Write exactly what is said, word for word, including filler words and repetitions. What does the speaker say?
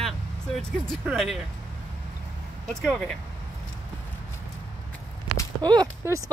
So we're just gonna do it right here. Let's go over here. Oh, there's